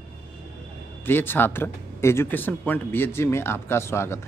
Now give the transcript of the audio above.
प्रिय छात्र, education point BHG में आपका स्वागत।